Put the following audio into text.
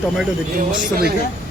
Tomato एकदम मस्तपैकी.